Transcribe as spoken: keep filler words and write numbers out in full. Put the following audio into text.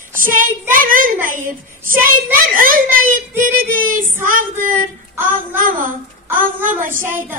Şəhidlər ölməyib, şəhidlər ölməyib, diridir, sağdır. Ağlama, ağlama şəhid.